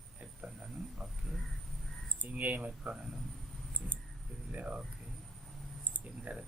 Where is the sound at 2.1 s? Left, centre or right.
Right.